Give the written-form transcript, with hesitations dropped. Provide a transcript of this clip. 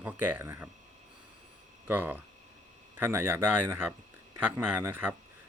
พ่อแก่นะครับ ก็ ท่านไหนอยากได้นะครับ ทักมานะครับ